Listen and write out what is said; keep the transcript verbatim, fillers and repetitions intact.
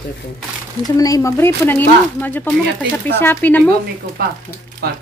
Unsa man ay mabre po nang imo. Madyo pa mo kay pasapi-sapi na mo. Ko pa.